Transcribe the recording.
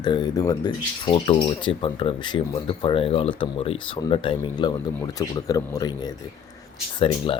இது வந்து ஃபோட்டோ வச்சு பண்ணுற விஷயம் வந்து பழைய காலத்து முறை, சொன்ன டைமிங்கில் வந்து முடித்து கொடுக்குற முறைங்க இது. சரிங்களா?